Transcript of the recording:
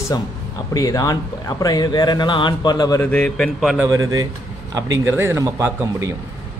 அப்படி இது ஆண், அப்புறம் வேற என்னெல்லாம் ஆண் பாலில் வருது, பெண் பாலில் வருது அப்படிங்கிறத இதை நம்ம பார்க்க முடியும்.